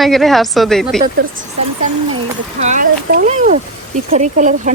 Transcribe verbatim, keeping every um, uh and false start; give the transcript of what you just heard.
ಹಾರ್ಸೋದೈತಿ. ಮತ್ತ ಅದ್ರ ಸಣ್ಣ ಸಣ್ಣ ಇದು ಕಾಳು ಇರ್ತಾವಲ್ಲ ಇವು, ಈ ಕರಿ ಕಲರ್.